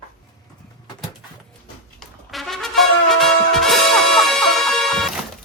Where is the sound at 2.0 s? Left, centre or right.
Centre.